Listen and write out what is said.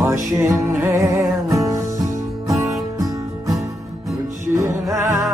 Washing hands, reaching out.